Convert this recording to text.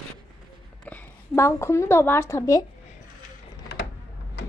Balkonu da var tabi.